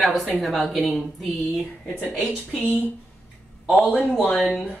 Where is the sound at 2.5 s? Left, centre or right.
Left.